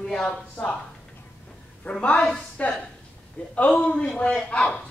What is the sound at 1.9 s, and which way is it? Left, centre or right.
A woman's voice, left.